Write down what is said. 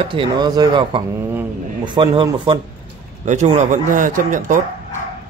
Thì nó rơi vào khoảng một phân, hơn một phân. Nói chung là vẫn chấp nhận tốt.